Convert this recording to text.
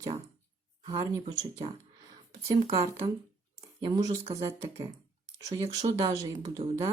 Гарні почуття. По цим картам я можу сказати таке, що якщо навіть і буде удар,